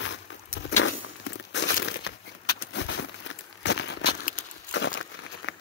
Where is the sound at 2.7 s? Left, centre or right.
Left.